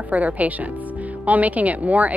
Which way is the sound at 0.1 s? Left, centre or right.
Right.